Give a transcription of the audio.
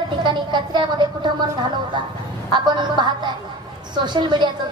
ठिकाणी कचऱ्यामध्ये कुठं मन घालवता. आपण पाहताय सोशल मीडियाचं.